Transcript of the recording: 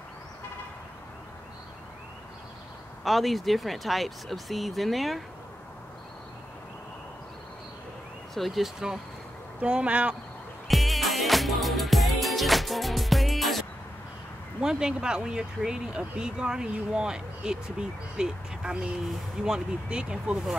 All these different types of seeds in there. So just throw them out. One thing about when you're creating a bee garden, you want it to be thick. I mean, you want it to be thick and full of variety.